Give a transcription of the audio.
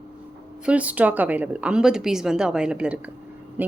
Full stock available. 50 piece வந்து available இருக்குது. நீங்கள்.